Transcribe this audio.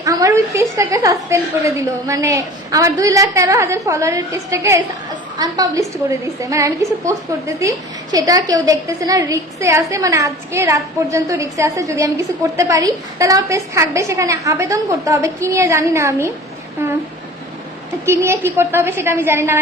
আমার ওই পেজটাকে সাসপেন্ড করে দিল, মানে আমার 2,13,000 ফলোয়ারের পেজটাকে আনপাবলিশড করে দিছে। মানে আমি কিছু পোস্ট করতেছি সেটা কেউ দেখতেছে না, রিক্সে আছে, মানে আজকে রাত পর্যন্ত রিক্সে আছে। যদি আমি কিছু করতে পারি তাহলে আমার পেজ থাকবে, সেখানে আবেদন করতে হবে, কি নিয়ে জানি না আমি, কি নিয়ে কি করতে হবে সেটা আমি জানি না।